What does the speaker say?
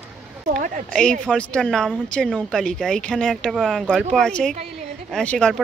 এই ফলসটার নাম হচ্ছে নোহকালিকাই। এইখানে একটা গল্প আছে, সেই গল্প।